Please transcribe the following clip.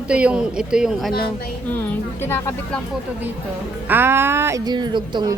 Ito yung ano. Kinakabit lang po to dito. Ah, idinudugtong.